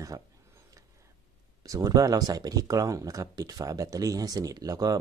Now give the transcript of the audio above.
นะครับ สมมุติว่าเราใส่ไปที่กล้องนะครับ ปิดฝาแบตเตอรี่ให้สนิทแล้วก็